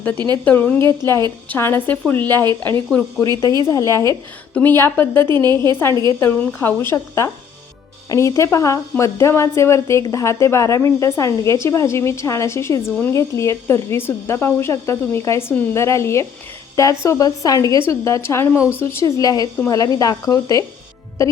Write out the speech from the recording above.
पद्धतीने तळून घेतले आहेत. छान असे फुलले आहेत आणि कुरकुरीतही झाले आहेत. तुम्ही या पद्धतीने हे सांडगे तळून खाऊ शकता. आणि इथे पहा, मध्यम आचेवरती एक 10 ते 12 मिनटं सांडग्याची भाजी मी छान अशी शिजवून घेतली आहे. तर्रीसुद्धा पाहू शकता तुम्ही काय सुंदर आली आहे. त्याचसोबत सांडगेसुद्धा छान मौसूद शिजले आहेत. तुम्हाला मी दाखवते. तर.